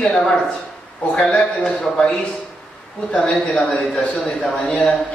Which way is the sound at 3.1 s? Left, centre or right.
Left.